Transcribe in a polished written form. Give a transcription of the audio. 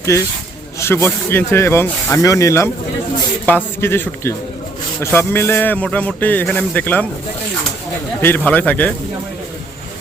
কি শুভ শুটকি কিনছে এবং আমিও নিলাম 5 কেজি শুটকি। তো সব মিলে মোটামুটি এখানে আমি দেখলাম ভিড় ভালোই থাকে।